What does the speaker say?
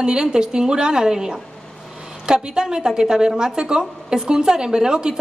Diren testuinguruan alegia. Kapital metaketa bermatzeko, hezkuntzaren.